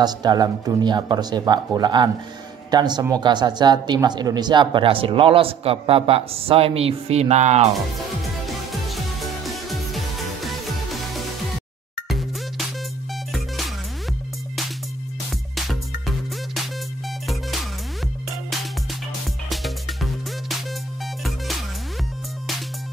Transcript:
Dalam dunia persepakbolaan. Dan semoga saja Timnas Indonesia berhasil lolos ke babak semifinal.